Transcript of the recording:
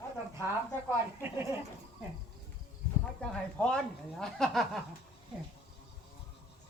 เขาต้องถามซะก่อน เขาจะให้พรนะ